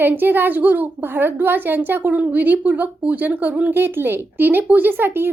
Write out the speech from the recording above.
त्यांचे राजगुरू भारद्वाज यांच्याकडून विधीपूर्वक पूजन करून घेतले. तिने पूजेसाठी.